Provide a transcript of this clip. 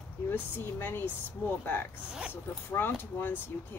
You will see many small bags. So the front ones you can